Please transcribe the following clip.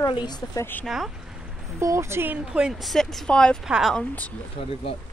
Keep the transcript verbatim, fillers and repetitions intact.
Release the fish now. fourteen point six five pounds. You got kind of like.